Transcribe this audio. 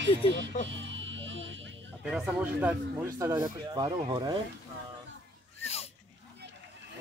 A teraz sa môžeš sa dať akože tvárou hore.